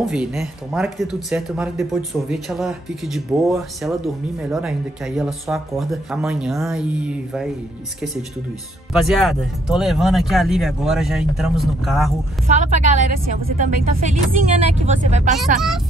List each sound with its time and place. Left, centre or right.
0.0 s speech: centre
8.9 s speech: centre
12.4 s speech: right